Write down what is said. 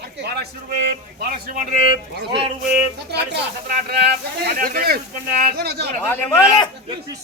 1200 रुपये, 1200 मांडरे, 16 रुपये, 17, 18, 18, 21, 50, 21.